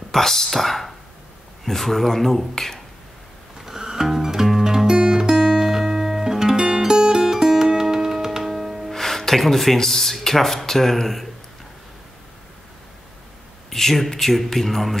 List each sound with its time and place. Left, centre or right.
0.1 s speech: centre
3.6 s music: centre
8.9 s music: centre
9.8 s speech: centre
13.7 s speech: centre